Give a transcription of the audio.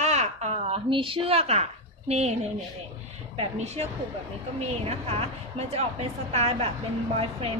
มีเชือกอ่ะ นี่นี่นี่นี่แบบมีเชือกผูกแบบนี้ก็มีนะคะ มันจะออกเป็นสไตล์แบบเป็น boyfriend.